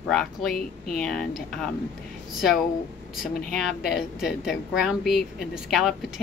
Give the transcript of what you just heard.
Broccoli, and so I'm going to have the ground beef and the scalloped